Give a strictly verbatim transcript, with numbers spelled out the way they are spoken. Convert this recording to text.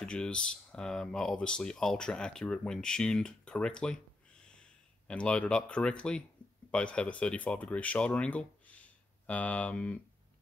Um, are obviously ultra accurate when tuned correctly and loaded up correctly. Both have a thirty-five degree shoulder angle. Um,